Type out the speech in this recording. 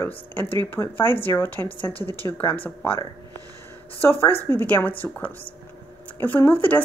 And 3.50 times 10 to the 2 grams of water. So first we begin with sucrose. If we move the